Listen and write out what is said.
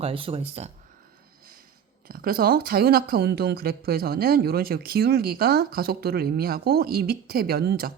알 수가 있어요. 자, 그래서 자유낙하 운동 그래프에서는 이런 식으로 기울기가 가속도를 의미하고 이 밑에 면적,